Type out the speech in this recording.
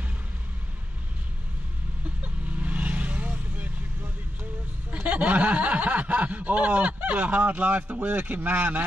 Oh, the hard life, the working man, eh?